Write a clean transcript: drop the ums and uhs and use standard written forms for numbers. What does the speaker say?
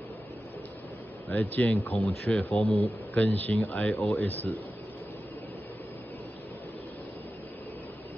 来见孔雀佛母更新 iOS。